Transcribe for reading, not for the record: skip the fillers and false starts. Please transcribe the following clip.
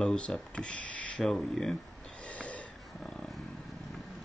Close up to show you.